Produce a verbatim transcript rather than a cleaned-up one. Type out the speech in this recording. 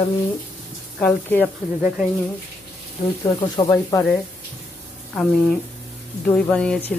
আমি কালকে আপনাদের দেখাইনি, দই তো এখন সবাই পারে। আমি দই বানিয়েছিলাম।